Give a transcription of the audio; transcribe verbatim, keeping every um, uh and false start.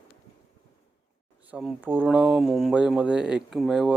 संपूर्ण मुंबईमध्ये एकमेव.